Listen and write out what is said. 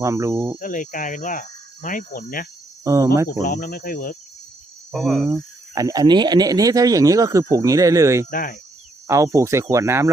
ความรู้ ก็เลยกลายเป็นว่าไม้ผลเนี่ย เออไม้ผล ขุดล้อมแล้วไม่ค่อย work เพราะว่า อันนี้ถ้าอย่างนี้ก็คือผูกนี้ได้เลย ได้ เอาผูกใส่ขวดน้ำ。